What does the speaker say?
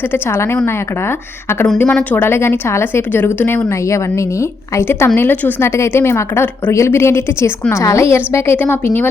అయితే చాలానే ఉన్నాయి అక్కడ. అక్కడ ఉండి మనం చూడాలి కానీ చాలా సేపు జరుగుతూనే ఉన్నాయి అవన్నీ. అయితే తమ్నేల్లో చూసినట్టుగా అయితే మేము అక్కడ రొయ్యల బిర్యానీ అయితే చేసుకున్నాం. చాలా ఇయర్స్ బ్యాక్ అయితే మా పిన్ని.